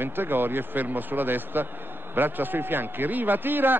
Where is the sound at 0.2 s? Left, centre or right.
Right.